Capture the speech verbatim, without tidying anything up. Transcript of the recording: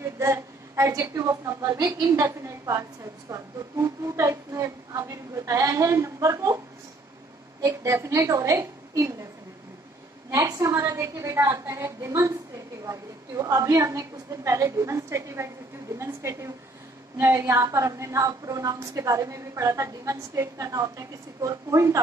Adjective of number में indefinite parts है उसका। तो to to type में हमें बताया है नंबर को, एक डेफिनेट और एक इनडेफिनेट में। नेक्स्ट हमारा देखिए बेटा आता है डेमोन्स्ट्रेटिव एडजेक्टिव। अभी हमने कुछ दिन पहले demonstrative adjective, demonstrative यहाँ पर हमने ना प्रोनाउंस के बारे में भी पढ़ा था। डेमोन्स्ट्रेट करना होता है किसी को और पॉइंट।